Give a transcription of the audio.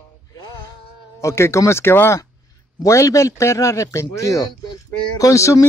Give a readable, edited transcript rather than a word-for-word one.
Ok, ¿cómo es que va? Vuelve el perro arrepentido. Vuelve el perro. Con su